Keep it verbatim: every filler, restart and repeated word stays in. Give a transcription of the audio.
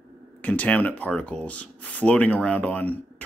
contaminant particles floating around on